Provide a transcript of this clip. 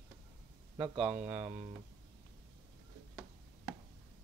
Nó còn.